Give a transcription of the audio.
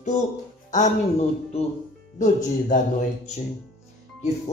A minuto do dia e da noite, que